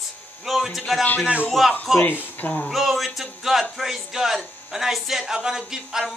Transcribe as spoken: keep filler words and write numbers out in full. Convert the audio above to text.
Glory to God. And when I walk up, Praise God. Glory to God, praise God. And I said, I'm gonna give Almighty.